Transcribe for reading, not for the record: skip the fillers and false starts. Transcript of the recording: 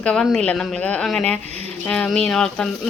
വന്നില്ല. നമ്മൾ അങ്ങനെ മീൻ വളർത്താൻ.